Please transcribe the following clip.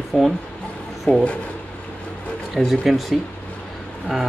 Phone 4, as you can see.